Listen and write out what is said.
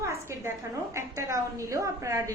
আজকের দেখানো একটা গাউন নিলেও আপনারা।